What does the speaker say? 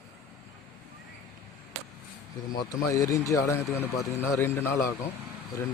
இது மொத்தமாக எரிஞ்சு அடங்கிறதுக்கு வந்து பார்த்திங்கன்னா 2 நாள் ஆகும். 2.